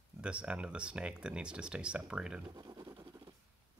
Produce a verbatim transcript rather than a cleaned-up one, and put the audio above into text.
this end of the snake that needs to stay separated.